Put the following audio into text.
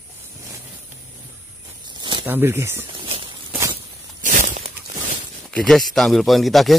Kita ambil guys. Oke guys, kita ambil poin kita guys.